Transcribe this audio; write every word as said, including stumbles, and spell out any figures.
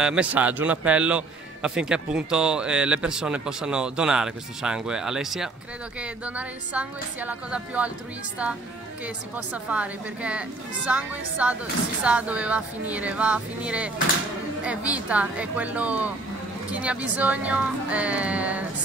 Messaggio, un appello affinché appunto eh, le persone possano donare questo sangue. Alessia? Credo che donare il sangue sia la cosa più altruista che si possa fare, perché il sangue sa do- si sa dove va a finire, va a finire, è vita, è quello, chi ne ha bisogno eh,